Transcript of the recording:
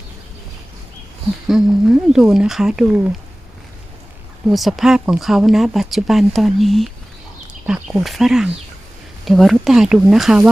ดูนะคะดูสภาพของเขานะปัจจุบันตอนนี้ ผักกูดฝรั่ง เดี๋ยววรุตาดูนะคะว่า